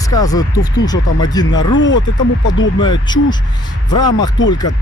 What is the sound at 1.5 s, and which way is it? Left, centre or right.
Speech, left.